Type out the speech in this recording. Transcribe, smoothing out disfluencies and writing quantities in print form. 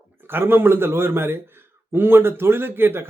கர்மம் விழுந்த லோயர் மாதிரி உங்களோட தொழிலுக்கு ஏற்ற.